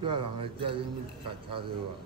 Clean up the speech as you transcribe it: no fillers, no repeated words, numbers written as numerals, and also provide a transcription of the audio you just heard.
这人会遮啉擦擦著啊。